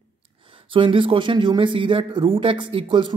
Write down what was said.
So in this question you may see that root x equals to